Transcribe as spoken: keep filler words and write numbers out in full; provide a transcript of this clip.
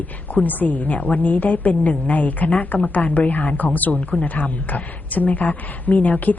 คุณสี่เนี่ยวันนี้ได้เป็นหนึ่งในคณะกรรมการบริหารของศูนย์คุณธรรม ครับ ใช่ไหมคะ มีแนวคิด